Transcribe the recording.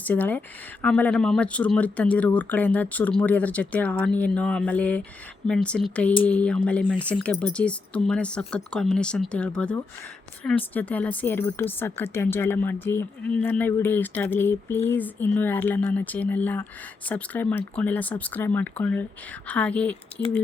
ಇದ್ದಾಳೆ. ಆಮೇಲೆ ನಮ್ಮ ಅಮ್ಮ ಚುರುಮುರಿ ತಂದಿದ್ರು ಊರ ಕಡೆಯಿಂದ. ಚುರುಮುರಿ, ಅದ್ರ ಜೊತೆ ಆನಿಯನ್ನು, ಆಮೇಲೆ ಮೆಣಸಿನ್ಕಾಯಿ, ಆಮೇಲೆ ಮೆಣಸಿನ್ಕಾಯಿ ಬಜ್ಜಿ ತುಂಬಾ ಸಖತ್ ಕಾಂಬಿನೇಷನ್ ಅಂತ ಹೇಳ್ಬೋದು. ಫ್ರೆಂಡ್ಸ್ ಜೊತೆ ಎಲ್ಲ ಸೇರಿಬಿಟ್ಟು ಸಖತ್ ಎಂಜಾಯ್ ಎಲ್ಲ ಮಾಡಿದ್ವಿ. ನನ್ನ ವಿಡಿಯೋ ಇಷ್ಟ ಆಗಲಿ ಪ್ಲೀಸ್ ಇನ್ನೂ ಯಾರೆಲ್ಲ ನನ್ನ ಚಾನೆಲ್ನ ಸಬ್ಸ್ಕ್ರೈಬ್ ಮಾಡ್ಕೊಂಡಿಲ್ಲ, ಸಬ್ಸ್ಕ್ರೈಬ್ ಮಾಡ್ಕೊಂಡು. ಹಾಗೆ ಈ.